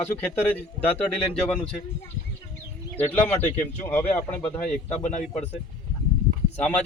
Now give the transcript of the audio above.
પાછું ખેતરે જ દાંતરડી લઈને જવાનું છે. એટલા માટે કેમ છું, હવે આપણે બધા એકતા બનાવવી પડશે. સામાજિક.